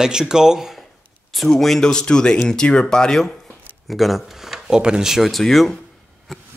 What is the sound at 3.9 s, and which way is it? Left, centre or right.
Speech, centre.